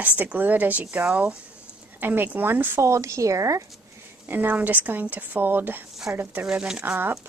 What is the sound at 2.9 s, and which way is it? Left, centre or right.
Speech, right.